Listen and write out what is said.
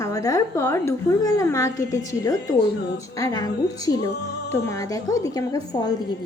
খাওয়া দাওয়ার পর দুপুরবেলা মা কেটেছিল তরমুজ আর আঙ্গুর ছিল। তো মা দেখো এদিকে আমাকে ফল দিয়ে।